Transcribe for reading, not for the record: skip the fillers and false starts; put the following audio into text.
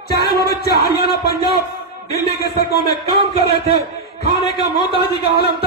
चाहे वो बच्चे हरियाणा, पंजाब, दिल्ली के सड़कों में काम कर रहे थे, खाने का मोहताजी का आलम।